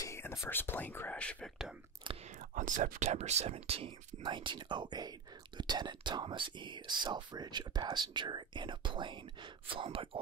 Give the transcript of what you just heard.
And the first plane crash victim. On September 17, 1908, Lieutenant Thomas E. Selfridge, a passenger in a plane flown by